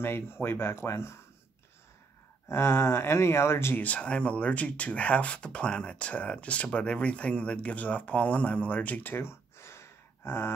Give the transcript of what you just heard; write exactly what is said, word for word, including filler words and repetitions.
Made way back when. Uh, any allergies? I'm allergic to half the planet. Uh, just about everything that gives off pollen, I'm allergic to. Uh,